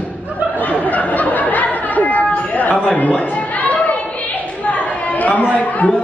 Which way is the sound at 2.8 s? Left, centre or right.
Left.